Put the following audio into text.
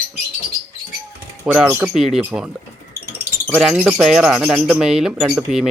ഒരാൾക്ക് PDF ഉണ്ട്. അപ്പോൾ രണ്ട് പെയറാണ്, രണ്ട് മെയിലും രണ്ട് ഫീമെയിലും.